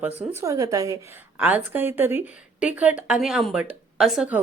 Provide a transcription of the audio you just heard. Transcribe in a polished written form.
पासून स्वागत आहे. आज काहीतरी तिखट आणि आंबट असं खाऊ.